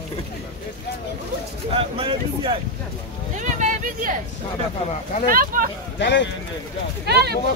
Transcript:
Mayɛ busy. Mayɛ busy. Kaba, kaba. Chale. Chale.